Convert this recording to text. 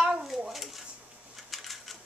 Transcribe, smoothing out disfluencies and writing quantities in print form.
Star Wars.